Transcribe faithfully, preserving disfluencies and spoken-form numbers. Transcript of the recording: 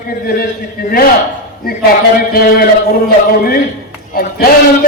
देण्याची किमया ही काकांनी त्यावेळेला करून दाखवली आणि त्यानंतर.